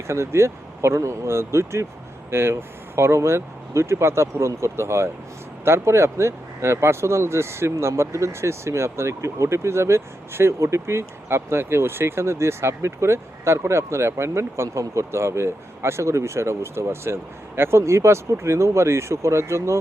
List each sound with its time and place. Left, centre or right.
0.1 s speech: right